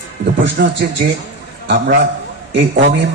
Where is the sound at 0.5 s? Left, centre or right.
Right.